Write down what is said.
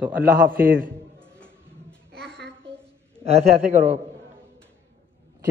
तो अल्लाह हाफिज़। ऐसे ऐसे करो।